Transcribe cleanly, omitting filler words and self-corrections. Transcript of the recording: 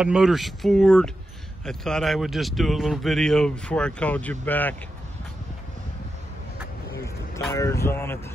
Motors Ford. I thought I would just do a little video before I called you back. There's the tires on it.